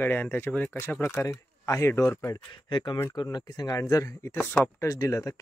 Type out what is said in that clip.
गाडी आहे आणि त्याच्यामध्ये कशा प्रकारे आहे डोअर पॅड हे कमेंट करून नक्की सांगा. आणि जर इथे सॉफ्ट टच दिलं तर.